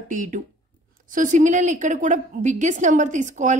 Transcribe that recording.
32. So similarly ఇక్కడ కూడా biggest number తీసుకోవాలి.